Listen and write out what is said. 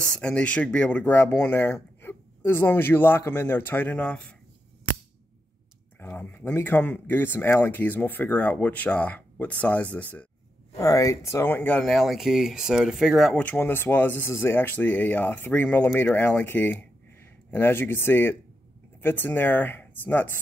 And they should be able to grab on there as long as you lock them in there tight enough. Let me come go get some Allen keys and we'll figure out what size this is. All right, so I went and got an Allen key. So to figure out which one this was, this is actually a 3mm Allen key. And as you can see, it fits in there. It's not